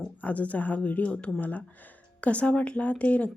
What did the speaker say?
आजचा हा व्हिडिओ तुम्हाला कसा वाटला ते नक्की.